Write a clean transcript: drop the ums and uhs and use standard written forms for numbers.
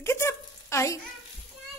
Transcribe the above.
Get up! Ay.